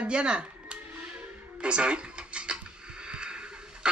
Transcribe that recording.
Jena. Thế giới.